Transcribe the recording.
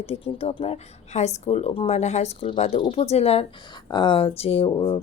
কিন্তু আপনার high school, মানে হাই স্কুল বাদে উপজেলার যে।